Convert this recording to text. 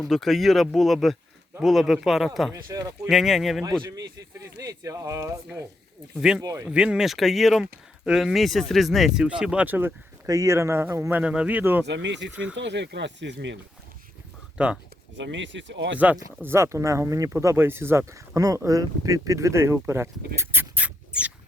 До Каїра була би пара та. Він ще рахує Ні, він буде. майже місяць різниці, а ну, Він між Каїром місяць різниці. Всі бачили Каїра у мене на відео. За місяць він теж якраз ці зміни. Так. За місяць осінь. Зад у нього мені подобається зад. А ну, підведи його вперед.